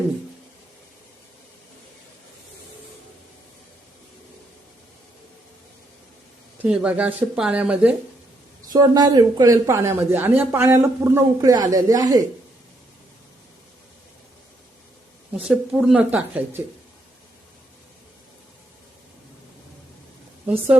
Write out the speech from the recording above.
हे बघा, असे पाण्यामध्ये सोडणारे उकळेल पाण्यामध्ये आणि या पाण्याला पूर्ण उकळी आलेली आहे. असे पूर्ण टाकायचे. असं.